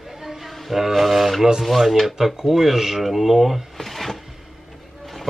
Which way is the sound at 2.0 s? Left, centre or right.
Centre.